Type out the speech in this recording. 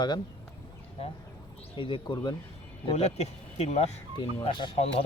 লাগান? হ্যাঁ। এই যে করবেন। করলে 3 মাস। 3 মাস।